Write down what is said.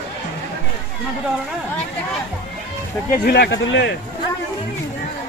তোমার দুটো হলো না? তো কে ঝুলে একটা তুললে?